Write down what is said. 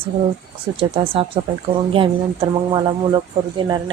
सगळं स्वच्छता साफसफाई करून घ्यावी. नंतर मग मला मुलं करू देणार नाही.